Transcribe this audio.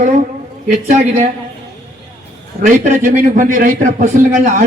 ಹೆಚ್ಚಾಗಿದೆ. ರೈತರ ಜಮೀನಿಗೆ ಬಂದು ರೈತರ ಫಸಲುಗಳನ್ನ.